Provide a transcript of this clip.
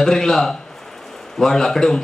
Brother వాళ్ళు అక్కడే ఉంటారు.